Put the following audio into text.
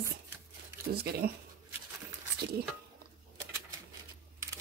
This is getting sticky.